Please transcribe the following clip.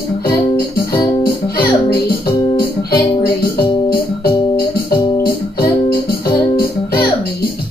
H, H, Henry, Henry. H, H, Henry.